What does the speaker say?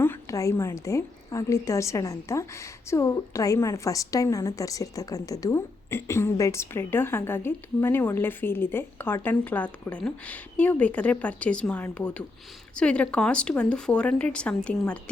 Try ಮಾಡಿದೆ, ಆಗಲಿ ತರಿಸೋಣ ಅಂತ. ಸೊ ಟ್ರೈ ಮಾಡಿ ಫಸ್ಟ್ ಟೈಮ್ ನಾನು ತರಿಸಿರ್ತಕ್ಕಂಥದ್ದು ಬೆಡ್ ಸ್ಪ್ರೆಡ್. ಹಾಗಾಗಿ ತುಂಬಾ ಒಳ್ಳೆ ಫೀಲ್ ಇದೆ. ಕಾಟನ್ ಕ್ಲಾತ್ ಕೂಡ ನೀವು ಬೇಕಾದರೆ ಪರ್ಚೇಸ್ ಮಾಡ್ಬೋದು. ಸೊ ಇದರ ಕಾಸ್ಟ್ ಬಂದು 400 ಸಮಥಿಂಗ್.